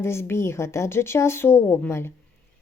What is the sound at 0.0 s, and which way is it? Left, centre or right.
A woman's voice, left.